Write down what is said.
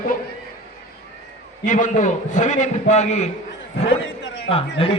ಈ ಒಂದು ಸವಿನೆನಪಾಗಿ ನಡೀ.